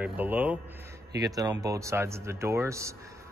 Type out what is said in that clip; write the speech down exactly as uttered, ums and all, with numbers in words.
Below, you get that on both sides of the doors.